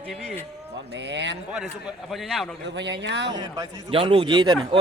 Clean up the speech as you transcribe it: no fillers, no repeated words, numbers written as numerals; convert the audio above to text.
จีวี บ่แมน เพราะว่าเดี๋ยวซุปเปอร์พญายาวดอก เออพญายาว ยองลูกยีตัวนี้โอ้